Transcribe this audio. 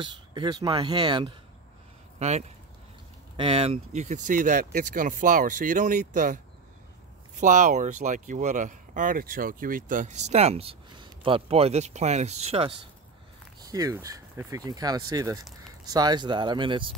Here's my hand, right? And you can see that it's going to flower. So you don't eat the flowers like you would a artichoke. You eat the stems. But boy, this plant is just huge. If you can kind of see the size of that. I mean, it's